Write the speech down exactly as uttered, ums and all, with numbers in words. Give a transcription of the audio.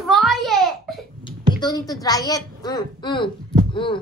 Dry it. You don't need to dry it. Mm, mm, mm.